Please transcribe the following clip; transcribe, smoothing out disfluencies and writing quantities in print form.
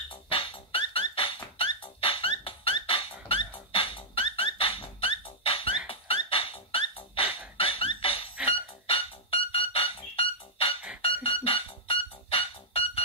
(no speech)